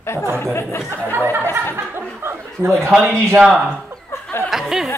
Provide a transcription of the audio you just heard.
That's how good it is. I love mustard. You're like honey Dijon.